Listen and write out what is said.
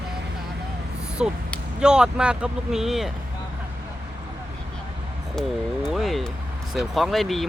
สุดยอดมากครับลูกนี้ โอ้ยเสิร์ฟคล้องได้ดี